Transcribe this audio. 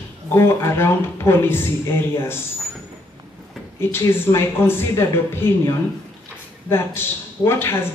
Go around policy areas. It is my considered opinion that what has